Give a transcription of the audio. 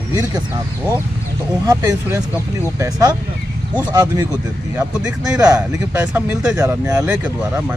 वीर के साथ हो तो वहाँ पे इंश्योरेंस कंपनी वो पैसा उस आदमी को देती है। आपको दिख नहीं रहा है, लेकिन पैसा मिलते जा रहा है न्यायालय के द्वारा।